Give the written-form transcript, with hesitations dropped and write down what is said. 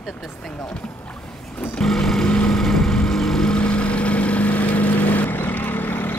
At this thing though.